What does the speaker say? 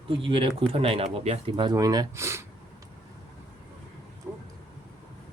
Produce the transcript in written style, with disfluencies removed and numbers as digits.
သူကြီးပဲခွေထွက်နိုင်တာပေါ့ဗျာ။ဒီမှာဆိုရင်လည်း။